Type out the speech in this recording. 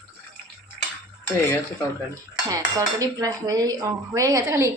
হয়ে গেছে তরকারি। হ্যাঁ, তরকারি প্রায় হয়ে গেছে, খালি।